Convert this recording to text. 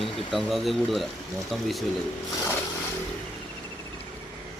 കിട്ടാൻ സാധ്യത കൂടുതലാണ്. നോക്കാം വീശുമല്ലത്.